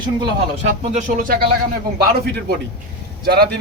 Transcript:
গুলো ভালো, 7 50 16 চাকা লাগানো এবং 12 ফিটের বডি। যারা দিন।